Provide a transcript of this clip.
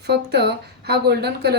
फक्त हा golden colour.